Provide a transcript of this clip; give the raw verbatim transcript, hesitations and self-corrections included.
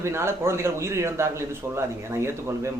குழந்தைகள் உயிர் இழந்தார்கள் என்று சொல்லாதீங்க, நான் ஏற்றுக்கொள்ளவே.